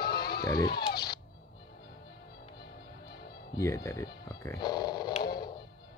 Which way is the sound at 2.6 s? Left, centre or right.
Left.